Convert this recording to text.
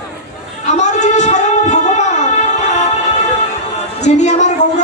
আমার যিনি স্বয়ং ভগবান, যিনি আমার গৌর।